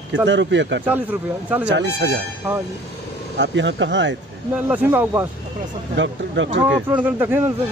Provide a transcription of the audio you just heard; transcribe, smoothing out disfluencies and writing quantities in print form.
कितना रुपया काटा? 40 रुपया। 40,000। हाँ जी। आप यहाँ कहाँ आए थे? मैं लक्ष्मी बाबू के पास। डॉक्टर के? हाँ, ऑपरेशन देखने ना।